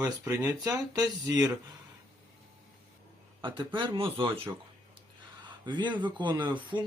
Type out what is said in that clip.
Сприйняття та зір. А тепер мозочок. Він виконує функцію.